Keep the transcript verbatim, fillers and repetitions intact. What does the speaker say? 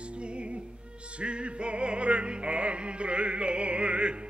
Du, sie waren andere Leute.